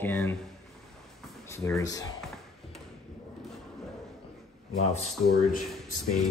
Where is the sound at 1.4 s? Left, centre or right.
Centre.